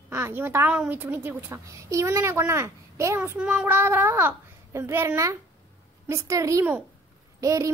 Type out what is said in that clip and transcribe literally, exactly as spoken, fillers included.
ஆ, இவன் தாவ முயற்சி பண்ணி கீழே குடிச்சான். இவன் தானே கொண்டவன். டேய், அவன் சும்மா கூடாதடா. இவன் பேர் என்ன? மிஸ்டர் ரீமோ. டேய்.